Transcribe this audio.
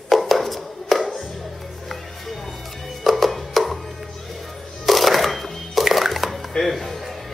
In.